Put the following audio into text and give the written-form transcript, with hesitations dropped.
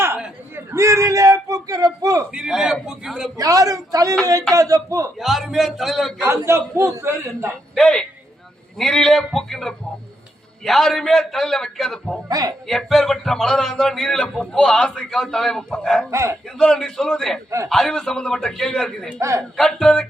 நீரிலே பூக்கிற பூ, நீரிலே பூக்கின்ற பூ, யாரும் தலையில வைக்காத பூ, யாருமே தலையில வைக்காத அந்த பூ பேர் என்ன? டேய், நீரிலே பூக்கின்ற பூ, யாருமே தலையில வைக்காத பூ. எப்பேற்பட்ட மலரா இருந்தாலும் நீரில பூ ஆசைக்காக தலையில வைப்பாங்க. இருந்தாலும் நீ சொல்வது அறிவு சம்பந்தப்பட்ட கேள்வியா இருக்குது. கற்றது.